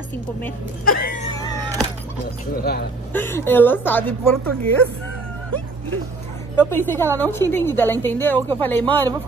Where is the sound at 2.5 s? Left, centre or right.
Left.